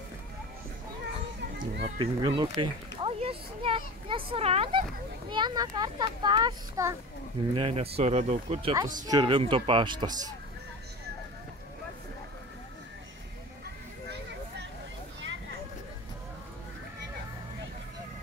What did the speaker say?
Va, pingvinukai. O jūs nesuradote vieną kartą paštą? Ne, nesuradau. Kur čia tas Širvintų paštas?